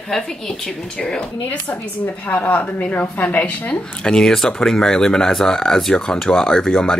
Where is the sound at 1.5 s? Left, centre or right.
Left.